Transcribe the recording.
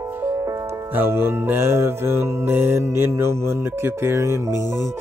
I will never let no one compare me.